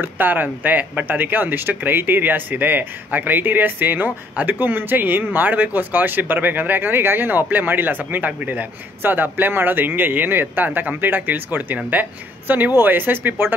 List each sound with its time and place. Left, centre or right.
0.0 s speech: right